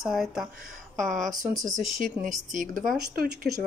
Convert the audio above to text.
Сайта. Солнцезащитный стик, два штучки.